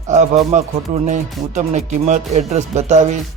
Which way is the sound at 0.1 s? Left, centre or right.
Right.